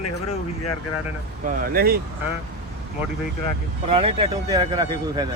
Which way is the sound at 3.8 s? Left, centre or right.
Centre.